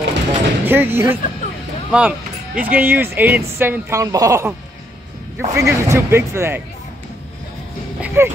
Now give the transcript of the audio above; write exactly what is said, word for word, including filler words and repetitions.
You're use, Mom, he's gonna use Aiden's seven pound ball. Your fingers are too big for that.